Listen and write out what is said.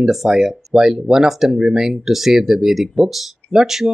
In the fire, while one of them remained to save the Vedic books. Lord Shiva